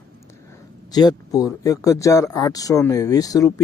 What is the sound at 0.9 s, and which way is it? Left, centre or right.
Speech, centre.